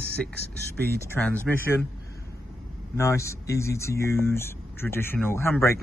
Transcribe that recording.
6-speed transmission. Nice, easy to use, traditional handbrake.